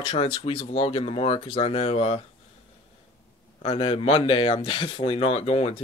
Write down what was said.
I'll try and squeeze a vlog in tomorrow because I know Monday I'm definitely not going to.